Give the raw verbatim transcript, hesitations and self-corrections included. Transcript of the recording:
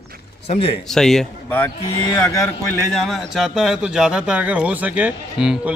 समझे? सही है। बाकी अगर कोई ले जाना चाहता है तो ज़्यादातर अगर हो सके तो।